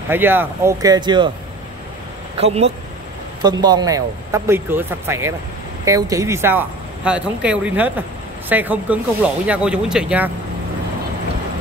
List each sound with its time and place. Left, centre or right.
0.1 s speech: centre
2.3 s speech: right; by 10.3 s centre